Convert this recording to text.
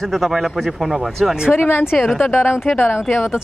नि त तपाईँलाई पछि फोनमा भन्छु। अनि छोरी मान्छेहरू त डराउँथे डराउँथे, अब त।